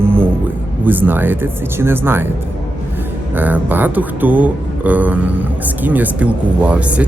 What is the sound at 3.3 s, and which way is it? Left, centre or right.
Speech, centre.